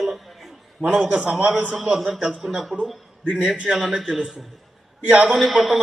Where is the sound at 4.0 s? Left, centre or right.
Centre.